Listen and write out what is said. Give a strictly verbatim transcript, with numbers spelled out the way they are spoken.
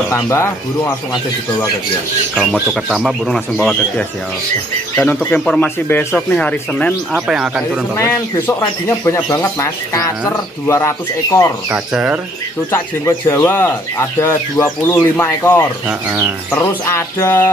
Tambah burung langsung aja dibawa ke kios. Kalau mau tukar tambah burung langsung bawa ke kios ya. Oke. Dan untuk informasi besok nih hari Senin apa yang akan hari turun, Senin besok readinya banyak banget Mas. Kacer dua ratus ekor. Kacer. Cucak jenggot Jawa ada dua puluh lima ekor. Uh-uh. Terus ada